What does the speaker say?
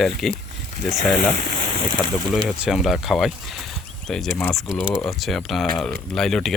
আর কি, যে স্যালা, এই খাদ্যগুলোই হচ্ছে আমরা খাওয়াই। তো এই যে মাছগুলো হচ্ছে আপনার লাইলোটিকা।